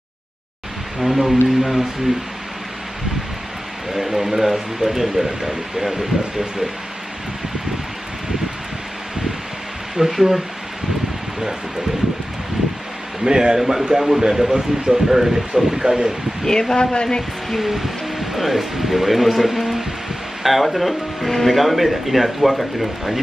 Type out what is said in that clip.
I know mi nah sleep. Right now, mi nah sleep again, brother, 'cause mi can't take that stress there. For sure. Mi nah sleep again, brother. Mi, I don't look at good night. I sleep so early, so quick again. You ever have an excuse? I sleep, yeah, but you know, so. Alright, what you know? Mi go to bed in at 2 o'clock, you know, and give